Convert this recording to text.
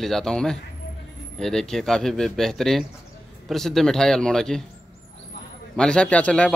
ले जाता हूँ मैं। ये देखिए काफ़ी बेहतरीन प्रसिद्ध मिठाई अल्मोड़ा की। मालिक साहब क्या चल रहा है?